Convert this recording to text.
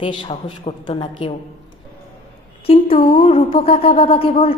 সাহস করত না কেউ। কিন্তু রূপকাকা বাবা কেবল।